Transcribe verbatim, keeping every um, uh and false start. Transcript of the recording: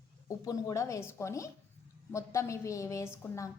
ఉప్పును కూడా వేసుకొని మొత్తం ఇవి వేసుకున్నాక.